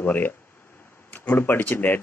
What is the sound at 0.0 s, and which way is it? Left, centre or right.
A man's voice, left.